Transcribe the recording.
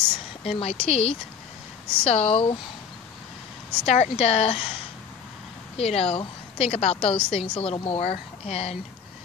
In my teeth. So starting to, you know, think about those things a little more and